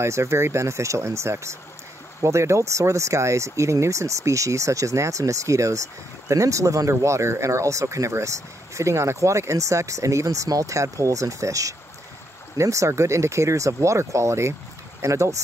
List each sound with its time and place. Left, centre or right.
0.0 s speech: right